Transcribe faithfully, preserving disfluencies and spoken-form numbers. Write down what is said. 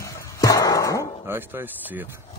Un aiztais ciet.